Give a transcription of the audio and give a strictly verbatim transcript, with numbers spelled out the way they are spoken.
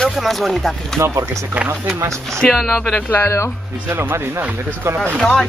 Creo que más bonita que No, porque se conoce más. Sí o no, pero claro. Díselo, Marina, dile que se conoce más. No.